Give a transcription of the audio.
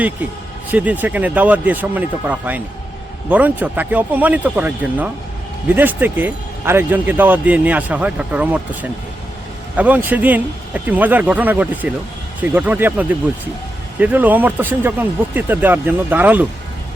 সেদিন সেখানে দাওয়াত দিয়ে সম্মানিত করা হয়নি, বরঞ্চ তাকে অপমানিত করার জন্য বিদেশ থেকে আরেকজনকে দাওয়াত দিয়ে নিয়ে আসা হয়, ডক্টর অমর্ত্য সেনকে। এবং সেদিন একটি মজার ঘটনা ঘটেছিল, সেই ঘটনাটি আপনাদের বলছি। সেটা হলো, অমর্ত্য সেন যখন বক্তৃতা দেওয়ার জন্য দাঁড়ালো,